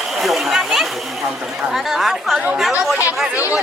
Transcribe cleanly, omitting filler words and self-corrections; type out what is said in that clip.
เที่ยวงานและเห็นความสำคัญ เดี๋ยวโบหยิบให้เดี๋ยวโบ